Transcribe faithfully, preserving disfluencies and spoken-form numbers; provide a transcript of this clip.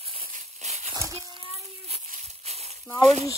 We getting out of here? No, we're just.